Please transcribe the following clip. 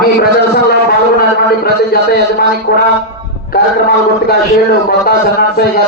ఈ ప్రదర్శనలో పాల్గొన్నటువంటి ప్రతి జత యజమానికి కూడా కార్యక్రమాలు గుర్తుగా షీల్డ్ కొత్త సన్నాసయ్య గారు.